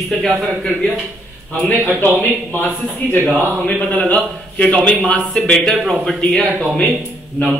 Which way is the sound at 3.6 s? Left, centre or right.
Left.